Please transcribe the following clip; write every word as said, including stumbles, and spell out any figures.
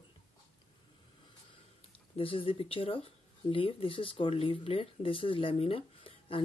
This is the picture of leaf. This is called leaf blade. This is lamina and